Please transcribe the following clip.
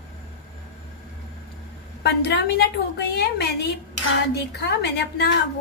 15 minute हो गए हैं, मैंने देखा, मैंने अपना वो